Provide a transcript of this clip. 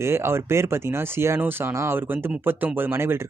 அவர் பேர் பார்த்தீங்கன்னா சியானோ சானா. அவருக்கு வந்து 39 மனைவிகள்.